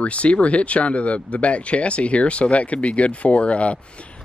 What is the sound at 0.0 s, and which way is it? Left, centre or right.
Speech, left.